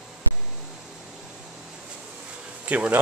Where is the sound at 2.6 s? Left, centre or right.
Right.